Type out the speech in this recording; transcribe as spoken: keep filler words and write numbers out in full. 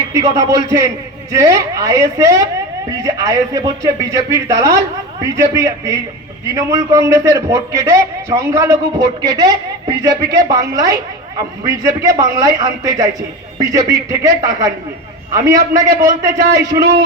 একটি কথা বলছেন যে আইএসএফ আইএসএফ হচ্ছে বিজেপির দালাল, বিজেপি তৃণমূল কংগ্রেসের ভোট কেটে, সংখ্যালঘু ভোট কেটে বিজেপিকে বাংলায় বিজেপিকে বাংলায় আনতে চাইছে বিজেপির থেকে টাকা নিয়ে। আমি আপনাকে বলতে চাই, শুনুন।